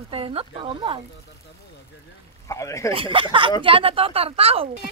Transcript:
Ustedes no toman. A ver, ya anda todo tartado.